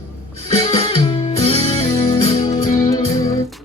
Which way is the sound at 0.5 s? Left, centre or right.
Left.